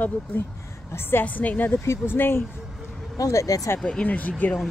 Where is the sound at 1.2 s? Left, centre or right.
Left.